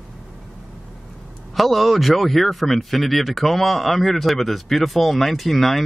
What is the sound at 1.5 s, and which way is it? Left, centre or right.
Speech, centre.